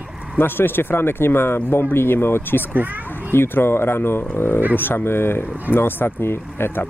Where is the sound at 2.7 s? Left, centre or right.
Right.